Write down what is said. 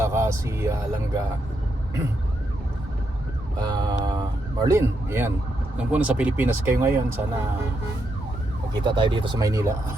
Saka si Langga Marlene. Ayan. Alam ko na sa Pilipinas kayo ngayon. Sana magkita tayo dito sa Maynila.